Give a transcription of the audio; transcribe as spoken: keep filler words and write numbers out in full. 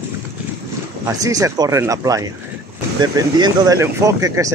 Así se corre en la playa. Dependiendo del enfoque que se